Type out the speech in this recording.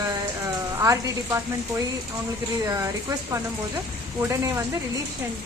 RT department போய் அவங்களுக்கு request பண்ணும்போது உடனே வந்து ரிலீஃப்.